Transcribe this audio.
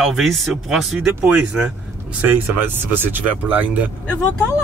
Talvez eu possa ir depois, né? Não sei se você estiver por lá ainda. Eu vou estar lá.